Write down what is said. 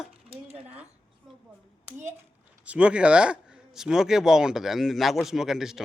స్మోకే కదా, స్మోకే బాగుంటుంది. నాకు కూడా స్మోక్ అంటే ఇష్టం.